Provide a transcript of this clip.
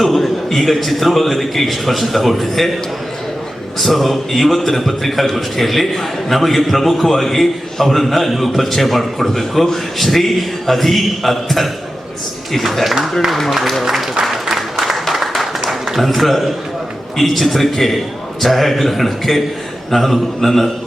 ಈಗ ಚಿತ್ರವಾಗೋದಕ್ಕೆ ಇಷ್ಟು ವರ್ಷ ತಗೊಂಡಿದೆ. ಸೊ ಇವತ್ತಿನ ಪತ್ರಿಕಾಗೋಷ್ಠಿಯಲ್ಲಿ ನಮಗೆ ಪ್ರಮುಖವಾಗಿ ಅವರನ್ನು ನೀವು ಪರಿಚಯ ಮಾಡಿಕೊಡ್ಬೇಕು. ಶ್ರೀ ಅದೀಬ್ ಅಖ್ತರ್ ಇಲ್ಲಿದ್ದಾರೆ. ನಂತರ ಈ ಚಿತ್ರಕ್ಕೆ ಛಾಯಾಗ್ರಹಣಕ್ಕೆ ನಾನು ನನ್ನ